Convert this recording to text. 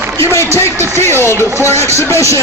You may take the field for exhibition.